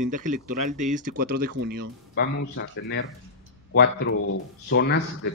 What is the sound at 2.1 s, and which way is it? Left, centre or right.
Speech, left.